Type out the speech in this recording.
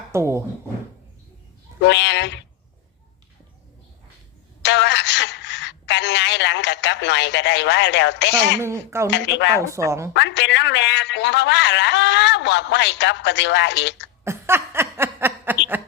ตัว แม่นแต่ว่า กันหงายหลังกับกลับหน่อยก็ได้ว่าแล้วแต่ 91 91กับ92 มันเป็นน้ำแม่กุมภาวะล่ะบอกว่าให้กลับก็สิว่าอีก